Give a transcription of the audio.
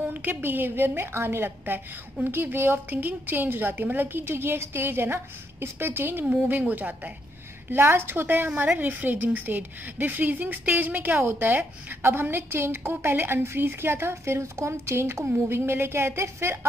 उनके बिहेवियर में आने लगता है, उनकी way of thinking change हो जाती है। मतलब कि जो ये स्टेज है ना, इस पे चेंज मूविंग हो जाता है। लास्ट होता है हमारा रिफ्रीजिंग स्टेज। रिफ्रीजिंग स्टेज में क्या होता है, अब हमने चेंज को पहले अनफ्रीज किया था, फिर उसको हम चेंज को मूविंग में लेके आए थे, फिर।